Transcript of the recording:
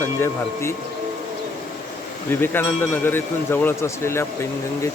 संजय भारती, विवेकानंद नगर येथून जवळच असलेल्या पैनगंगे.